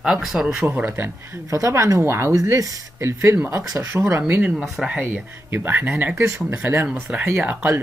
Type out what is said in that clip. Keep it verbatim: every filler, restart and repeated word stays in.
أكثر شهرة. فطبعا هو عاوز less، الفيلم أكثر شهرة من المسرحية، يبقى إحنا هنعكسهم، نخليها المسرحية أقل.